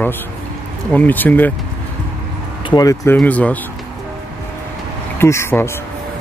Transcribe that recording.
Var. Onun içinde tuvaletlerimiz var. Duş var.